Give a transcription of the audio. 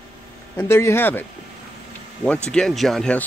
And there you have it. Once again, John Hess